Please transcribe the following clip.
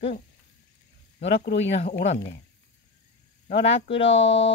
くん。野良黒おらんね。野良黒。